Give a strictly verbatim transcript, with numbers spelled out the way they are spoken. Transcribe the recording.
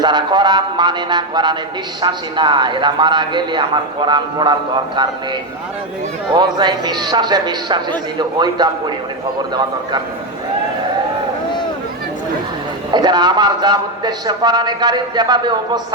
যারা কোরআন মানে না, কোরআনে বিশ্বাসী না, এরা মারা গেলে আমার কোরআন পড়ার দরকার নেই। ও যাই বিশ্বাসে বিশ্বাসী ছিল, ওইটা পড়ে উনি খবর দেওয়া দরকার নেই। এখানে আমার যা উদ্দেশ্য, কোরআনে কারিম যেভাবে উপস্থাপন।